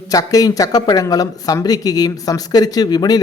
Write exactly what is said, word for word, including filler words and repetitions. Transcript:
ചക്കയും ചക്കപ്പഴങ്ങളും സംഭരിക്കുകയും സംസ്കരിച്ച് വിപണിയിൽ.